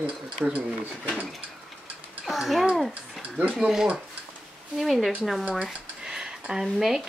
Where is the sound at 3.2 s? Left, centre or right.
Right.